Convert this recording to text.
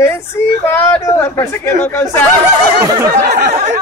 Esse mano, a person que não cansado.